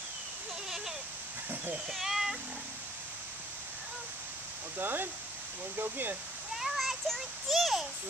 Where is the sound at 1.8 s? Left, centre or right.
Centre.